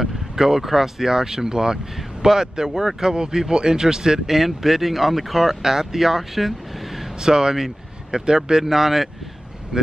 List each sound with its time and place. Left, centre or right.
0.0 s speech: centre
4.3 s speech: centre
5.6 s speech: centre
7.2 s speech: right